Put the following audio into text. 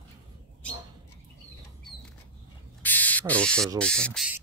Хорошая желтая.